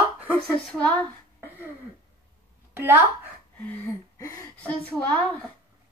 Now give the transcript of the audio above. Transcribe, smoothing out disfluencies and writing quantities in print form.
Ce soir. Plat. Ce soir.